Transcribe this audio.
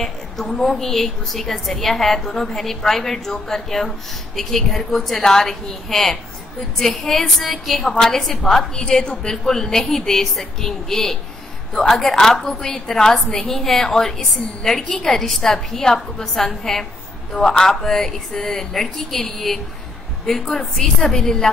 दोनों ही एक दूसरे का जरिया है। दोनों बहनें प्राइवेट जॉब करके देखिए घर को चला रही हैं। तो जहेज़ के हवाले से बात की जाए तो बिल्कुल नहीं दे सकेंगे। तो अगर आपको कोई इतराज़ नहीं है और इस लड़की का रिश्ता भी आपको पसंद है तो आप इस लड़की के लिए बिल्कुल फ़ी सबीलिल्लाह।